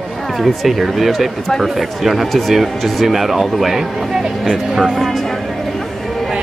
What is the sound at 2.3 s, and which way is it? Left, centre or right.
Speech, centre.